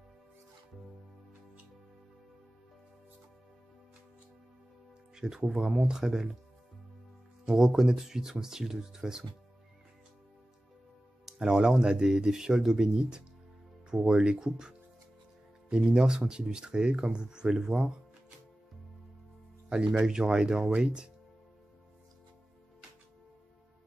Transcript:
Je les trouve vraiment très belles. On reconnaît tout de suite son style de toute façon. Alors là, on a des fioles d'eau bénite pour les coupes. Les mineurs sont illustrés, comme vous pouvez le voir, à l'image du Rider Waite.